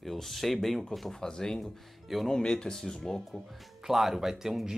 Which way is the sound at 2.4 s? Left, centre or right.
Left.